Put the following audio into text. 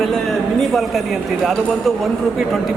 ಆಮೇಲೆ mini balcony ಅಂತಿದೆ, ಅದು ಬಂದು 1 ರುಪಿ 20.